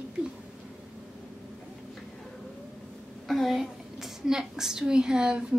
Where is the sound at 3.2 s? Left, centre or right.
Centre.